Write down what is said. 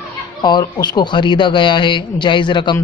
और उसको ख़रीदा गया है जायज़ रकम।